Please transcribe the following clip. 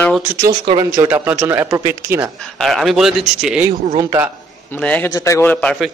হচ্ছে চুজ করবেন যে ওইটা আপনার জন্য অ্যাপ্রোপ্রিয়েট কিনা। আর আমি বলে দিচ্ছি যে এই রুমটা মানে 1000 টাকা হলে পারফেক্ট।